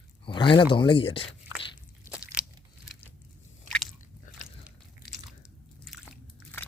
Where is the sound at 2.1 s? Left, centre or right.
Centre.